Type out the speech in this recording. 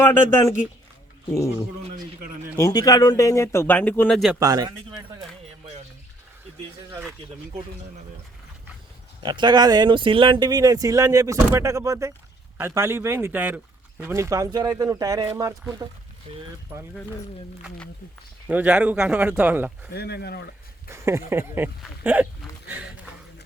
పడ్డది దానికి. ఇప్పుడు ఉన్నది ఇంటికాడ నేను. ఇంటికాడ ఉంటే ఏం చేస్తావు? బండికి ఉన్నది చెప్పాలి. బండికి పెడతా కానీ ఏం భయం, ఇది తీసేసి అది ఎక్కిద్దాం. ఇంకోటి ఉన్నది నా దగ్గర. అట్లా కాదే, నువ్వు సిల్ అంటివి, నేను సిల్ అని చెప్పి చూపెట్టకపోతే అది పలిగిపోయింది టైరు. ఇప్పుడు నీకు పంక్చర్ అయితే నువ్వు టైర్ ఏం మార్చుకుంటావు? ఏ పలగలేదు. నువ్వు జరుగు, కనబడతావు అందులో. నేనే కనబడ.